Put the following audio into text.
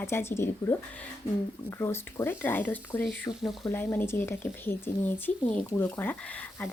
ভাজা জিরের গুঁড়ো রোস্ট করে, ড্রাই রোস্ট করে শুকনো খোলায় মানে জিরেটাকে ভেজে নিয়েছি, নিয়ে গুঁড়ো করা। আর।